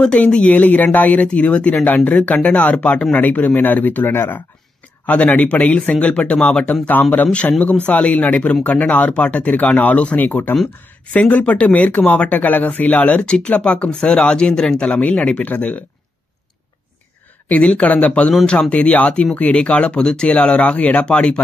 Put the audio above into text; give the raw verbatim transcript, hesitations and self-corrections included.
இருபத்தைந்து ஏழு இரண்டாயிரத்தி இருபத்தி இரண்டு அன்று கண்டன ஆர்ப்பாட்டம் நடைபெறும் என அறிவித்துள்ளனர். அதன் அடிப்படையில் செங்கல்பட்டு மாவட்டம் தாம்பரம் சண்முகம் சாலையில் நடைபெறும் கண்டன ஆர்ப்பாட்டத்திற்கான ஆலோசனைக் கூட்டம் செங்கல்பட்டு மேற்கு மாவட்ட கழக செயலாளர் சிட்லப்பாக்கம் ச. ராஜேந்திரன் தலைமையில் நடைபெற்றது. இதில் கடந்த பதினொன்றாம் தேதி அதிமுக இடைக்கால பொதுச் செயலாளராக எடப்பாடி.